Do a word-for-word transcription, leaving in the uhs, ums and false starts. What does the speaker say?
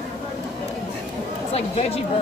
It's like veggie burger.